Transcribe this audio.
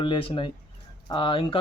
లేచినాయి. ఇంకా.